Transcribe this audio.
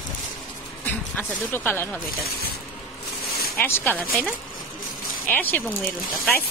আচ্ছা, দুটো কালার হবে এটা, অ্যাশ কালার তাই না? অ্যাশ এবং মেরুনটা। প্রাইস।